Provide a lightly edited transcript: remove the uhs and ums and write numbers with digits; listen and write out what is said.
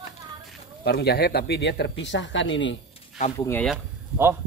Parung Jahe, tapi dia terpisahkan ini kampungnya ya. Oh,